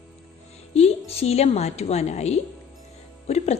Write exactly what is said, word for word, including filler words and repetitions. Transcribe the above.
ഈ ശീലം മാറ്റുവാനായി ഒരു.